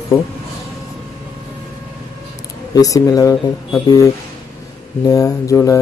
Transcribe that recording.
को एसी में लगाकर अभी एक नया जो।